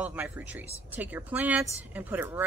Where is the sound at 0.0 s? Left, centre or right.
Centre.